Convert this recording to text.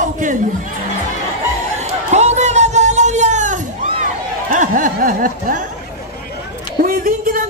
Ũkethya. Kũmĩ mathelelya. Wĩthingitha